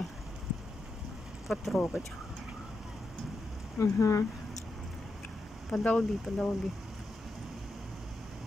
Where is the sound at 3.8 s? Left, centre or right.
Left.